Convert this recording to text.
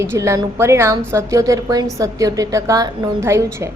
જિલ્લાનું પરિણામ 77.77% નોંધાયું છે.